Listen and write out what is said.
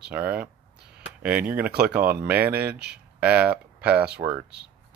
All right. And you're going to click on Manage App Passwords.